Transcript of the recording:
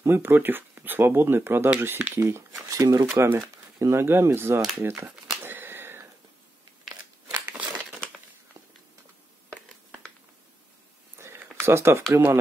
Мы против свободной продажи сетей. Всеми руками и ногами за это. В состав приманок.